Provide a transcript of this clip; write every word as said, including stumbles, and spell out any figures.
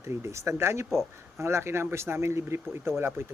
three days. Tandaan niyo po, ang lucky numbers namin, libre po ito, wala po ito.